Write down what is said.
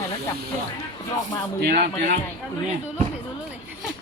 แล้วจับขึ้นโยกมาเอามือ เตียง โยกมา เตียง ไกล นี่ ดูลูกดิดูลูกดิ